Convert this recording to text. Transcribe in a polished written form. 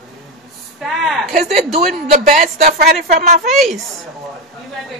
Stop. Because they're doing the bad stuff right in front of my face. You got to.